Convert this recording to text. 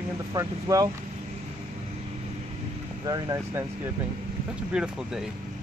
In the front as well. Very nice landscaping. Such a beautiful day.